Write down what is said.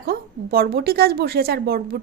দেখো বরবটি গাছ বসিয়েছে, আর বরবটি।